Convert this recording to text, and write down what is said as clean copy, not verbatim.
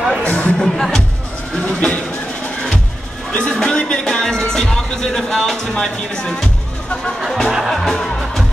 It's really big. This is really big, guys. It's the opposite of Alex and my penises.